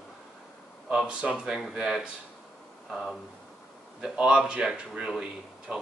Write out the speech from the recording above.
of something that the object really tells.